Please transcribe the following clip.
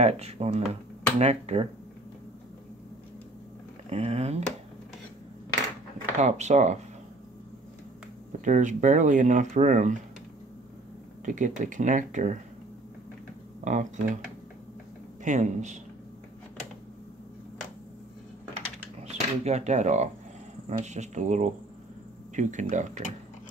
Latch on the connector, and it pops off, but there's barely enough room to get the connector off the pins. So we got that off. That's just a little two conductor.